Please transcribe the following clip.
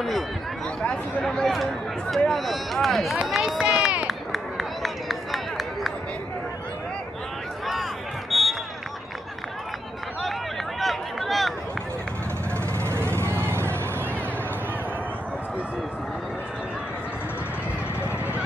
Faster than Mason. Stay on him. Nice. Mason.